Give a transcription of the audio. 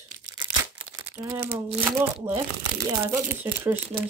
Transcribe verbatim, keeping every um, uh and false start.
Don't have a lot left, but yeah, I got this for Christmas.